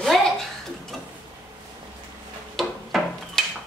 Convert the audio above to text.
What?